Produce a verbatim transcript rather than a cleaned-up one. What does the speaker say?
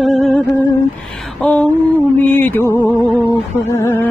阿弥陀佛。